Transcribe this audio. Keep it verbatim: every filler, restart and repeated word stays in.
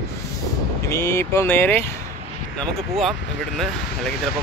ഇനിയിപ്പം നേരെ നമുക്ക് പോവാം ഇവിടുന്ന്, അല്ലെങ്കിൽ ചിലപ്പോൾ.